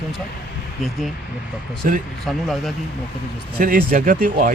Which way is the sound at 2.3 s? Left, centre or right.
Centre.